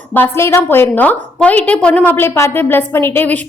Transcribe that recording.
பஸ்லேயே தான் போயிருந்தோம். போயிட்டு பொண்ணு மாப்பிள்ளையை பார்த்து பிளஸ் பண்ணிட்டு விஷ்